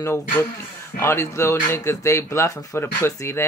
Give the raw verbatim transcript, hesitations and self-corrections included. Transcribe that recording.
No rookie. All these little niggas, they bluffing for the pussy. They